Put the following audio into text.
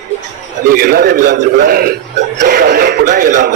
आणि येणाऱ्या विधानसभेला तो कारभार पुन्हा येणार नाही.